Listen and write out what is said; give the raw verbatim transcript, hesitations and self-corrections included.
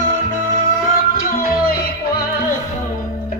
Nước trôi qua cầu.